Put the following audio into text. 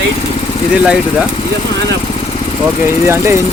ఇది లైట్దా? ఇదేమో on off. Okay, ఇది అంటే.